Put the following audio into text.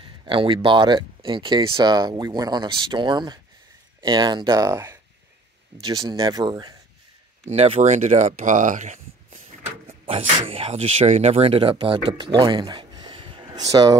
And we bought it in case we went on a storm and just never ended up, let's see, I'll just show you, never ended up deploying. So.